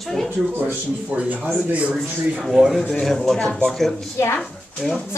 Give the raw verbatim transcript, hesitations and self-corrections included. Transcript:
Two questions for you. How do they retrieve water? They have like a bucket? Yeah. Yeah?